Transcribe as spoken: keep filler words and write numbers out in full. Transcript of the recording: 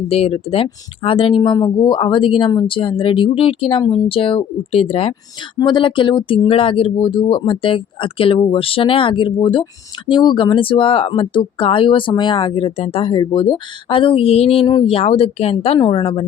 ಇದ್ದೇ ಇರುತ್ತದೆ. ಆದರೆ ನಿಮ್ಮ ಮಗು ಅವಧಿಗಿನ ಮುಂಚೆ, ಅಂದರೆ ಡ್ಯೂ ಡೇಟ್ಗಿನ ಮುಂಚೆ ಹುಟ್ಟಿದರೆ ಮೊದಲ ಕೆಲವು ತಿಂಗಳಾಗಿರ್ಬೋದು ಮತ್ತು ಅದು ಕೆಲವು ವರ್ಷವೇ ಆಗಿರ್ಬೋದು, ನೀವು ಗಮನಿಸುವ ಮತ್ತು ಕಾಯುವ ಸಮಯ ಆಗಿರುತ್ತೆ ಅಂತ ಹೇಳ್ಬೋದು. ಅದು ಏನೇನು ಯಾವುದಕ್ಕೆ ಅಂತ ನೋಡೋಣ ಬನ್ನಿ.